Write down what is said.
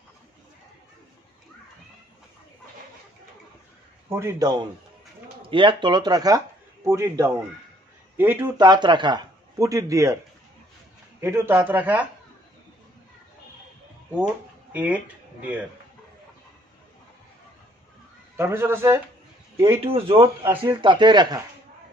Put it down. ইয়াক তলত ৰাখা, put it down. এইটো তাত ৰাখা, put it there. এইটো তাত ৰাখা, put it there. তাৰপিছত আছে এইটো য'ত আছিল তাতে ৰাখা।